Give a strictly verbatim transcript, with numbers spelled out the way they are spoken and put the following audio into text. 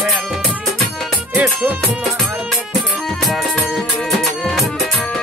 এসো তোমার।